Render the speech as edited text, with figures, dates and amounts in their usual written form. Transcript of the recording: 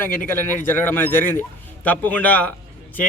ఎన్నికలు అనేవి జరగడం అనేది జరిగింది. తప్పకుండా.